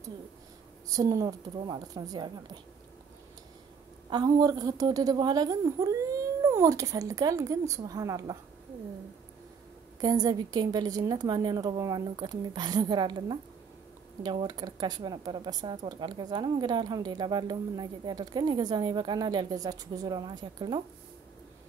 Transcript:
ስንኖር ድሮ ማለት ነው እዚህ ሀገር ላይ። አሁን ወርቅ ከተወደደ በኋላ ግን ሁሉም ወርቅ ይፈልጋል። ግን ሱብሃንአላህ፣ ገንዘብ ይገኝ በልጅነት ማን ያኖረው በማን እውቀት የሚባል ነገር አለና ያው ወርቅ ርካሽ በነበረበት ሰዓት ወርቅ አልገዛንም። እንግዲህ አልሐምዱሊላህ ባለው የምናጌጥ ያደርገን፣ የገዛነው ይበቃናል። ያልገዛችሁ ግዙ ለማለት ያክል ነው።